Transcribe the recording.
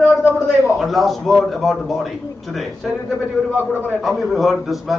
നമ്മുടെ ദൈവം. One last word about the body today. ശരീരത്തെ പറ്റി ഒരു വാക്കൂടെ പറയട്ടെ. How many of you heard this man?